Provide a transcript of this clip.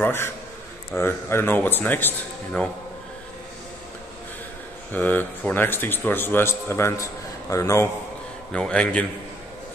Rush. I don't know what's next, you know. For next East versus West event, I don't know, you know, Engin.